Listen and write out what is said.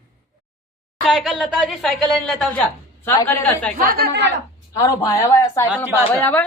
Cycle લેતા આવજે, cycle લઈને લેતા આવજા. સાફ કરી દે સાયકલ. હા, કાકા, હેડો. હારો ભાઈ આવે સાયકલ સાચી વાત. ભાઈ આવે.